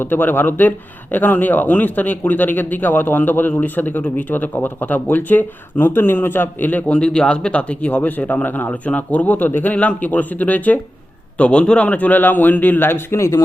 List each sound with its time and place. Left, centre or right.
0.0 s a man's voice: left